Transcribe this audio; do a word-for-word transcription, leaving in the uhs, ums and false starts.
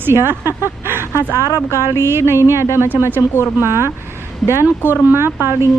Ya, khas Arab kali. Nah, ini ada macam-macam kurma, dan kurma paling